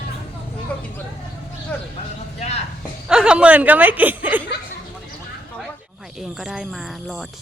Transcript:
เออขมื่นก็ไม่กิน น้องไผ่เองก็ได้มารอ